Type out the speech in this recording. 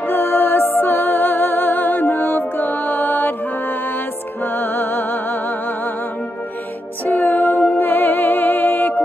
The Son of God has come to make.